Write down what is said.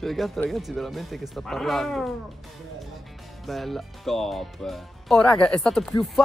Il gatto, ragazzi, veramente che sta parlando. Bella. Top. Oh raga, è stato più facile.